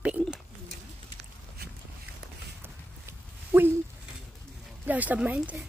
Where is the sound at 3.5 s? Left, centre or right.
Right.